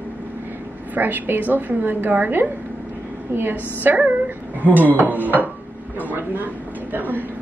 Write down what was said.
Fresh basil from the garden. Yes, sir. Ooh. No more than that. I'll take that one.